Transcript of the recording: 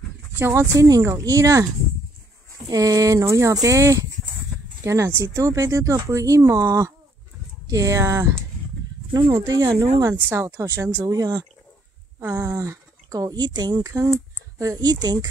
Trong ốc xin hình gầu y đó. Nó giờ bé cho là gì tu bé tứ tua bự ít mò. Thì nó tới giờ nó hoàn sầu thọ sinh chú giờ cầu ít tiền khăn ít tiền.